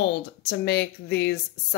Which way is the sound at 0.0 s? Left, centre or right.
Left.